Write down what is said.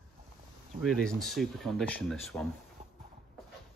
It really is in super condition, this one.